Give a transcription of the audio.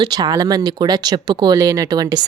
చాలామంది కూడా చెప్పుకోలేనటువంటి.